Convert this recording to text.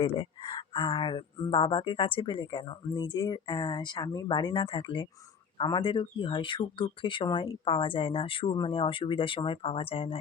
পেলে। আর বাবাকে কাছে পেলে কেন? নিজের স্বামী বাড়ি না থাকলে আমাদেরও কী হয়, সুখ দুঃখের সময় পাওয়া যায় না, মানে অসুবিধার সময় পাওয়া যায় না।